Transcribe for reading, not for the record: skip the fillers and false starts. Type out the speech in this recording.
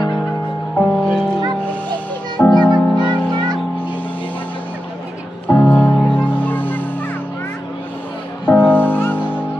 Ma perché ci andiamo a casa?